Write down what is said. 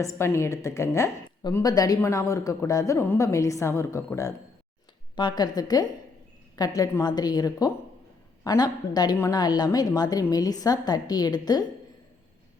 Press பண்ணி எடுத்துக்கங்க. ரொம்ப தடிமனாகவும் இருக்கக்கூடாது, ரொம்ப மெலிசாகவும் இருக்கக்கூடாது. பார்க்குறதுக்கு கட்லெட் மாதிரி இருக்கும், ஆனால் தடிமனாக இல்லாமல் இது மாதிரி மெலிசாக தட்டி எடுத்து.